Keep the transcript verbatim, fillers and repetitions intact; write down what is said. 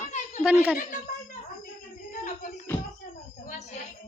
बंद कर.